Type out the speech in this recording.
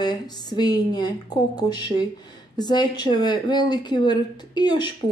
Svinje, kokoši, zečeve, veliki vrt i još puno.